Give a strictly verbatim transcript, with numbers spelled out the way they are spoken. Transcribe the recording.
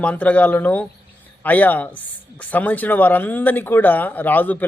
మంత్రగాళ్ళను, అయా సంబంధించిన వారందరినీ కూడా రాజు.